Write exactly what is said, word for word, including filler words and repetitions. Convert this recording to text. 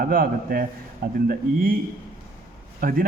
ಆಗುತ್ತೆ. ಅದರಿಂದ ಈ ಹದಿನಾರು.